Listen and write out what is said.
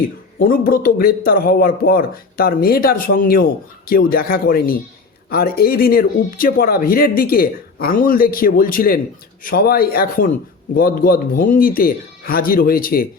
অনুব্রত গ্রেপ্তার হওয়ার পর তার মেয়েটার সঙ্গেও কেউ দেখা করেনি। আর এই দিনের উপচে পড়া ভিড়ের দিকে আঙুল দেখিয়ে বলছিলেন, সবাই এখন গদগদ ভঙ্গিতে হাজির হয়েছে।